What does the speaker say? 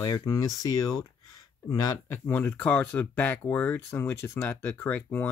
Everything is sealed. Not one of the cards are backwards, in which it's not the correct one.